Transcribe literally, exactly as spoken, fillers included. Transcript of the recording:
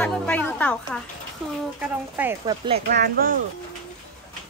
ไปดูเต่าค่ะ คือกระดองแตกแบบแหลกลานเวอร์